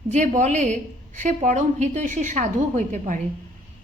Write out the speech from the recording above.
যে বলে সে পরম হিতৈষী সাধু হইতে পারে।